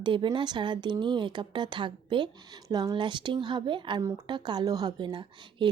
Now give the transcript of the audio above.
দেবে না, সারাদিনই মেকআপটা থাকবে, লং লাস্টিং হবে আর মুখটা কালো হবে না। এই।